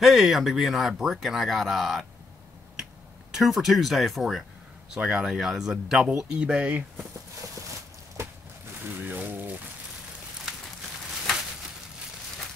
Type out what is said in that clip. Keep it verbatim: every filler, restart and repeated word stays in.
Hey, I'm Big B and I Brick, and I got a two for Tuesday for you. So I got a, uh, this is a double eBay. Do the old.